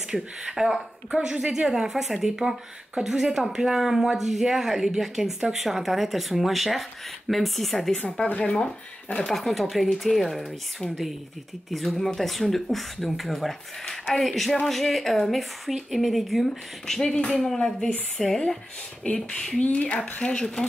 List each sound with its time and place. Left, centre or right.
0.1 s speech: centre
8.4 s speech: left
9.2 s speech: centre
17.0 s speech: left
17.3 s speech: centre
19.0 s speech: left
19.6 s speech: left
20.2 s speech: left